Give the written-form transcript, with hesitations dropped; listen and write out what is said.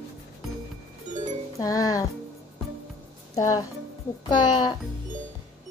Nah, dah buka.